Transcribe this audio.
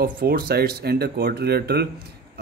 Of four sides and a quadrilateral.